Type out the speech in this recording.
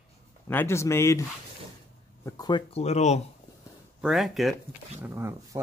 And I just made a quick little bracket. I don't have a